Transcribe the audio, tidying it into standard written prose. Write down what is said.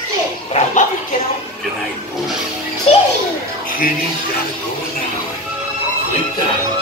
But I love you, kiddo. Good night, Kitty. Kitty's gotta go now. Sleep tight.